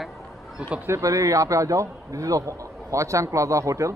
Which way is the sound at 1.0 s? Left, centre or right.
Right.